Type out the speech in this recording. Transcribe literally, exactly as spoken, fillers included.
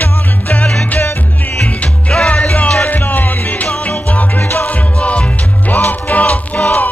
Intelligently. Lord, Lord, Lord, we gonna walk, we gonna walk, walk, walk, walk.